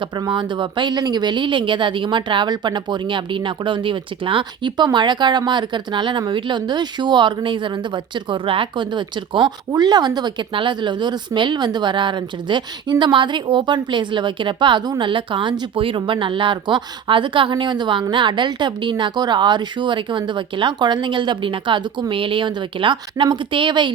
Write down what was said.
அப்புறமா வந்து வைப்பேன். இல்லை நீங்கள் வெளியில் எங்கேயாவது அதிகமாக ட்ராவல் பண்ண போகிறீங்க அப்படின்னா கூட வந்து வச்சுக்கலாம். இப்போ மழைக்காலமாக இருக்கிறதுனால நம்ம வீட்டில் வந்து ஷூ ஆர்கனைசர் வந்து வச்சுருக்கோம், ரேக் வந்து வச்சுருக்கோம். உள்ளே வந்து வைக்கிறதுனால அதில் வந்து ஒரு ஸ்மெல் வந்து வர ஆரம்பிச்சிடுது. இந்த மாதிரி ஓப்பன் பிளேஸில் வைக்கிறப்ப அதுவும் நல்லா காஞ்சி போய் ரொம்ப நல்லாயிருக்கும். அதுக்காகனே வந்து வாங்கினேன். அடல்ட் அப்படின்னாக்கா ஒரு 6 ஷூ வரைக்கும் வந்து வைக்கலாம். குழந்தைங்களது அப்படின்னாக்கா அதுக்கும் மேலேயே வந்து வைக்கலாம். நமக்கு தேவை.